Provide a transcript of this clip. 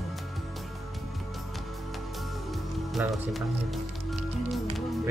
Lalu simpan.